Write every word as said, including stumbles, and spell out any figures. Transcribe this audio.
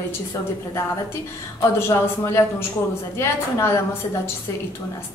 Će se ovdje predavati. Održali smo ljetnu školu za djecu i nadamo se da će se i tu nastaviti.